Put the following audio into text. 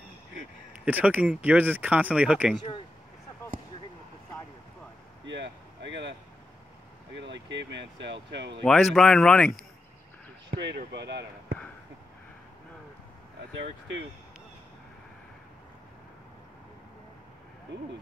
It's hooking. Yours is constantly hooking. It's not because you're hitting with the side of your foot. Yeah, I gotta like caveman style toe. Like Why is Brian running? It's straighter, but I don't know. Derek's two. Ooh.